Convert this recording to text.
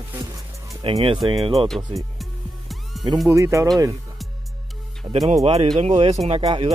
En ese, en el otro, sí. Mira un budita, brother. Ahí tenemos varios. Yo tengo de eso una caja. Yo